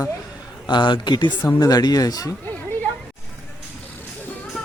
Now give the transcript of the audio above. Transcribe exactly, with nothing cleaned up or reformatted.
গেটের সামনে দাঁড়িয়ে আছি।